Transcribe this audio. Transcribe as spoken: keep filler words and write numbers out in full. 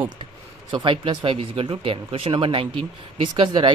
So five plus five is equal to ten. Question number nineteen. Discuss the right.